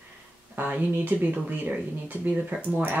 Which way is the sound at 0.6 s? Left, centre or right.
Right.